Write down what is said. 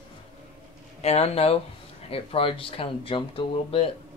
And I know it probably just kind of jumped a little bit.